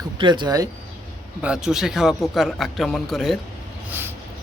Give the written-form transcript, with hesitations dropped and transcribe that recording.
কুকড়ে যায় বা চুষে খাওয়া পোকার আক্রমণ করে।